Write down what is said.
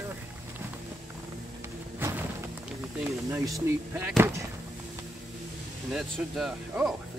Everything in a nice, neat package. And that's it. Oh, I forgot.